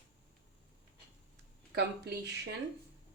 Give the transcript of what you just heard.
Completion.